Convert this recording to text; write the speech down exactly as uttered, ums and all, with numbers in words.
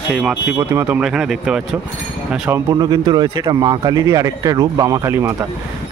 সেই মাতৃ প্রতিমা তোমরা এখানে দেখতে পাচ্ছ। সম্পূর্ণ কিন্তু রয়েছে এটা মা কালীরই আরেকটা রূপ, বামাকালী মাতা।